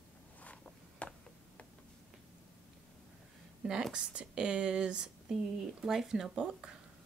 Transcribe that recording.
Next is the Life Notebook.